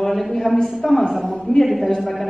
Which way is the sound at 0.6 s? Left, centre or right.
Centre.